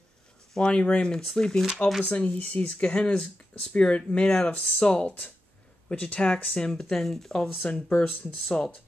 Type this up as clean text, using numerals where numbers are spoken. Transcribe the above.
Lonnie Raymond sleeping, all of a sudden he sees Gehenna's spirit made out of salt, which attacks him, but then all of a sudden bursts into salt.